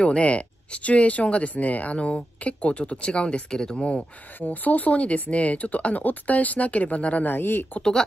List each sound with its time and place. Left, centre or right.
0.0 s speech: left
4.4 s speech: left